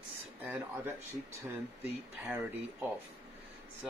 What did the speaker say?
And I've actually turned the parity off. So